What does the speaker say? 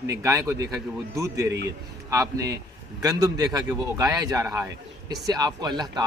गाय को देखा कि वो दूध दे रही है, आपने गंदम देखा कि वो उगाया जा रहा है। इससे आपको अल्लाह।